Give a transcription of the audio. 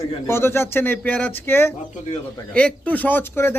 কত চাচ্ছেন এই পেয়ার আজকে? মাত্র 2000 টাকা। একটু সহজ করে।